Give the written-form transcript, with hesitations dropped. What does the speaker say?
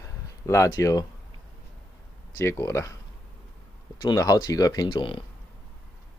辣椒结果了，种了好几个品种。